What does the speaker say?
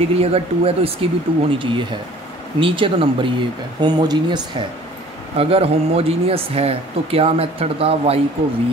Degree अगर 2 है तो इसकी भी 2 होनी चाहिए है। नीचे तो नंबर ही एक है, होमोजीनियस है। अगर होमोजीनियस है तो क्या मेथड था, y को v।